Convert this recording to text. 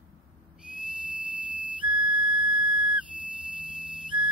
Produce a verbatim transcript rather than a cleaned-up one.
(no speech)